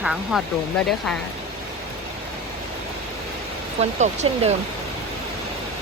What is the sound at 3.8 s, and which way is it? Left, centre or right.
Speech, right.